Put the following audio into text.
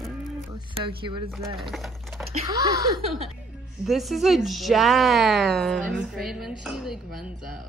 Oh, so cute. What is this? This is a gem. I'm afraid when she like runs out.